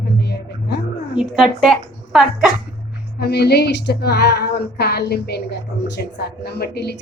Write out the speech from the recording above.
ಹೇಳ್ಬೇಕಾ? ಇದು ಕಟ್ಟೆ ಪಕ್ಕ. ಆಮೇಲೆ ಇಷ್ಟು ಒಂದು ಕಾಲು ನಿಂಬೆಹಣ್ಣು ಗಾತ್ರ ಹುಣ್ಸೆಹಣ್ಣು ಸಾಕು. ನಮ್ಮ ಹಟ್ಟಿಲಿ.